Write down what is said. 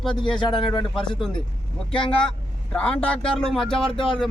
ఉత్పత్తి చేశాడనేటువంటి పరిస్థితి ఉంది. ముఖ్యంగా కాంట్రాక్టర్లు మధ్యవర్తి.